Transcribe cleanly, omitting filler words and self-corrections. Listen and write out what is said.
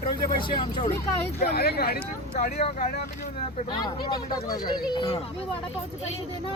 पेट्रोलचे पैसे आमच्याकडून. मी काहीच अरे, गाडी आम्ही घेऊन येणार, पेट्रोल आम्ही टाकणार गाडी. मी वडापावचे पैसे देणार.